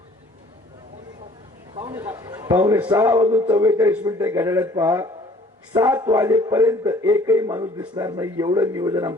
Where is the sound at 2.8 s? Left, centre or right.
Centre.